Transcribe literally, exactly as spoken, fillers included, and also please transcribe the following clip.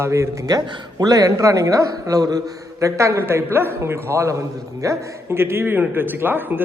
இருக்குங்க. உள்ளே என்ட்ரானீங்கன்னா நல்ல ஒரு ரெக்டாங்கிள் டைப்பில் உங்களுக்கு ஹால் அமைஞ்சிருக்குங்க. இங்கே டிவி யூனிட் வச்சுக்கலாம். இந்த.